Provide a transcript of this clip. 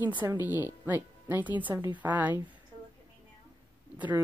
1978, like 1975 through.